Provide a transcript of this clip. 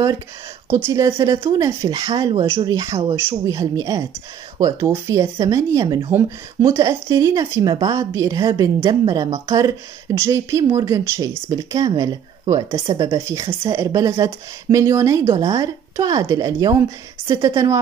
نيويورك قتل 30 في الحال وجرح وشوه المئات، وتوفي 8 منهم متأثرين فيما بعد بإرهاب دمر مقر جي بي مورغان تشيس بالكامل، وتسبب في خسائر بلغت مليوني دولار تعادل اليوم.